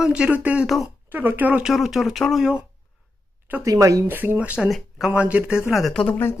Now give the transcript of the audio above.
我慢汁程度、ちょろちょろちょろちょろちょろよ。ちょっと今言い過ぎましたね。我慢汁程度なんてとんでもない。